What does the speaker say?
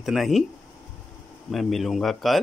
इतना ही, मैं मिलूँगा कल।